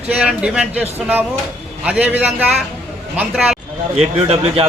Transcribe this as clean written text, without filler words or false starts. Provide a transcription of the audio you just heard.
చేయాలని డిమాండ్ చేస్తున్నాము. అదేవిధంగా మంత్రాల ఏపీడబ్ల్యూ.